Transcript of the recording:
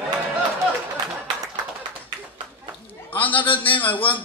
Another name I want.